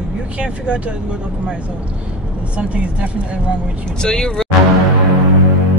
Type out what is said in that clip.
You can't figure out how to go to Uncle Mari's house. Something is definitely wrong with you. So you.